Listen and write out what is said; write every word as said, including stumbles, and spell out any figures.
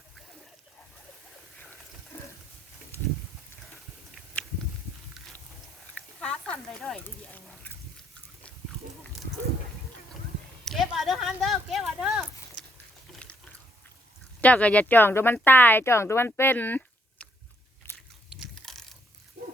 ขาสั่นด้อยๆดีๆไอ้นะ เก็บเอาเด้อฮัมเด้อเก็บเอาเด้อ เจ้าก็อย่าจ้องตัวมันตายจ้องตัวมันเป็น